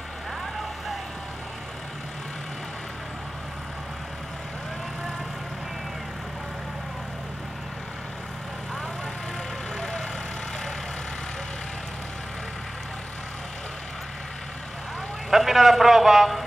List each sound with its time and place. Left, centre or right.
9.8 s vehicle: centre
15.2 s a man's voice: centre